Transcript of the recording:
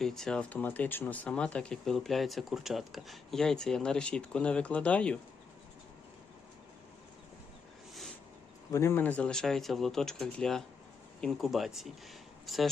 Автоматично сама, так як вилупляється курчатка. Яйця я на решітку не викладаю. Вони в мене залишаються в лоточках для інкубації. Все,